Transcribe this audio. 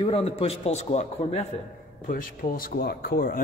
Do it on the push, pull, squat, core method. Push, pull, squat, core.